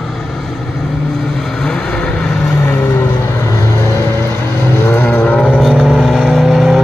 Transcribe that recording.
(no speech)